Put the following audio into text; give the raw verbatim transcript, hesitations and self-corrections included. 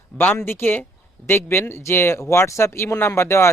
বাম দিকে দেখবেন যে WhatsApp imo number দেওয়া।